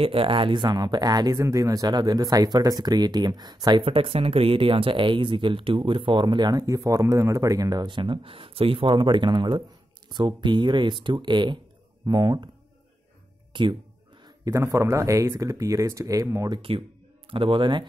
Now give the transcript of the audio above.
Alice ആണ്. അപ്പോൾ Alice എന്ത് ചെയ്യുന്നത് വെച്ചാൽ അതിന്റെ cipher text create ചെയ്യും. സൈഫർ ടെക്സ്റ്റ് തന്നെ ക്രിയേറ്റ് ചെയ്യാന്ന് വെച്ചാൽ A is equal to ഒരു ഫോർമുലയാണ്. ഈ ഫോർമുല നിങ്ങൾ പഠിക്കേണ്ട ആവശ്യമാണ്. സോ ഈ ഫോർമുല പഠിക്കണം നിങ്ങൾ. So P raise to A mod Q, ഇതാണ് formula. A is equal to P raise to A mod Q. അതുപോലെ തന്നെ.